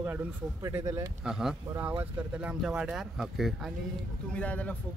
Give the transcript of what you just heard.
हाडून फोग पेटयतले, बरो आवाज करतले आमच्या वाड्यार. आनी तुमी जाय जाल्यार फोग.